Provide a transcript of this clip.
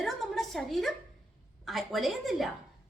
നമ്മുടെ ശരീരം ഒലയുന്നില്ല.